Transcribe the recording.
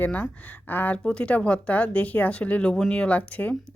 না। আর প্রতিটা ভর্তা দেখে আসলে লোভনীয় লাগছে।